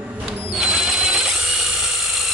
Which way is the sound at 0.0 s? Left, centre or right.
Right.